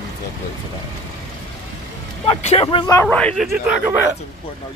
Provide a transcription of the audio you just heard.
My camera's all right. What you talking about?